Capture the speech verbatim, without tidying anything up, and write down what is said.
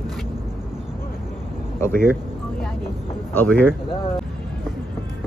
Over here? Oh yeah, I did. Over here? Hello.